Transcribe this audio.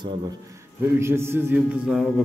sağlar. Ve ücretsiz yıldızname